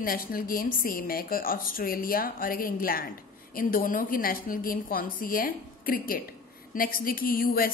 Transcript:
National game same है, एक Australia और एक इंग्लैंड, इन दोनों की नेशनल गेम कौन सी है? क्रिकेट। नेक्स्ट देखिए।